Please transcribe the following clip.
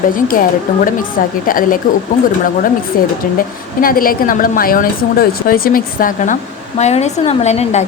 ക്യാരറ്റും കൂടെ മിക്സ് ആക്കിയിട്ട് അതിലേക്ക് ഉപ്പും കുരുമുളകും കൂടെ മിക്സ് ചെയ്തിട്ടുണ്ട്. പിന്നെ അതിലേക്ക് നമ്മൾ മയോണൈസും കൂടെ ഒഴിച്ച് മിക്സ് ആക്കണം. മയോണൈസ് നമ്മൾ തന്നെ ഉണ്ടാക്കി.